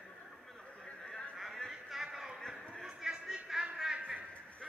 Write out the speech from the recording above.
Nicht nachlaufen. Du musst jetzt nicht angreifen.